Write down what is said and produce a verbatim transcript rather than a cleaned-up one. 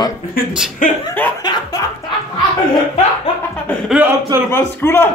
Jeg optager du bare skulder.